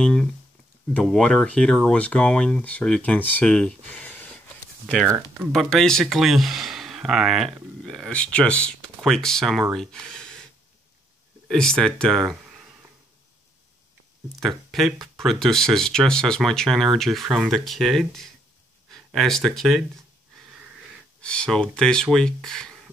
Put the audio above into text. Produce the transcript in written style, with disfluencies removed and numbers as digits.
The water heater was going, so you can see there. But basically, it's just quick summary, is that the PIP produces just as much energy from the kid as the kid. So this week,